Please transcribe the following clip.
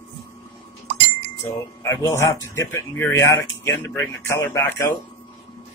So I will have to dip it in muriatic again to bring the color back out.